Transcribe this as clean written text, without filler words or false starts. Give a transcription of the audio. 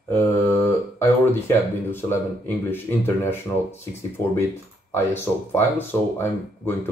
I already have Windows 11 English International 64-bit ISO file, so I'm going to